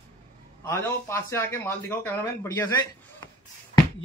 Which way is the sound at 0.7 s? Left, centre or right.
Centre.